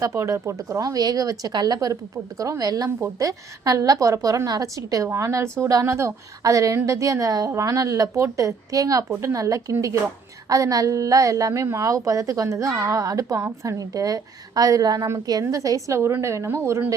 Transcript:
Powder போட்டுக்கிறோம், வேக வச்ச கடலப்பருப்பு போட்டுக்கிறோம், வெல்லம் போட்டு நல்லா பொற பொறன்னு அரைச்சிக்கிட்டு வாணல் சூடானதும் அதை ரெண்டுத்தையும் அந்த வாணலில் போட்டு தேங்காய் போட்டு நல்லா கிண்டிக்கிறோம். அது நல்லா எல்லாமே மாவு பதத்துக்கு வந்ததும் அடுப்பை ஆஃப் பண்ணிவிட்டு அதில் நமக்கு எந்த சைஸில் உருண்டை வேணுமோ உருண்டை.